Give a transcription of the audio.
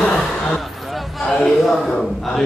I love them.